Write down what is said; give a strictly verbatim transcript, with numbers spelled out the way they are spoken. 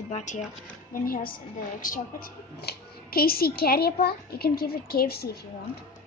Bhatia. Then he has the extra bit. K C Cariappa. You can give it K F C if you want.